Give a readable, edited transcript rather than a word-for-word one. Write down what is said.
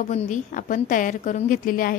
बुंदी आपण तयार करून घेतलेली आहे.